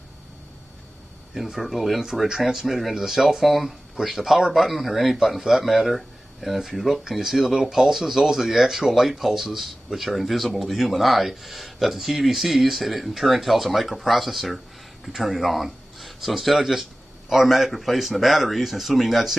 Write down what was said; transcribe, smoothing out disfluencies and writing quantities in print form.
Little infrared transmitter into the cell phone, push the power button, or any button for that matter, and if you look, can you see the little pulses? Those are the actual light pulses, which are invisible to the human eye, that the TV sees, and it in turn tells the microprocessor to turn it on. So instead of just automatically replacing the batteries and assuming that's